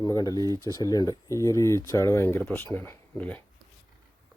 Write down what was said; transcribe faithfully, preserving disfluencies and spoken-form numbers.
നമ്മൾ കണ്ടില്ലേ, ഈച്ച ശല്യമുണ്ട്. ഈ ഒരു ഈച്ചകൾ ഭയങ്കര പ്രശ്നമാണ്, ഉണ്ടല്ലേ.